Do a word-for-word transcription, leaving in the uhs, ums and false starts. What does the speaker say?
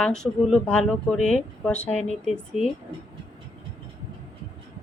মাংসগুলো ভালো করে কষায় নিতেছি।